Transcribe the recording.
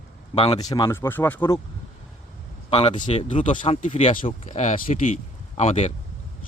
বাংলাদেশে মানুষ বসবাস করুক, বাংলাদেশে দ্রুত শান্তি ফিরে আসুক, সেটি আমাদের।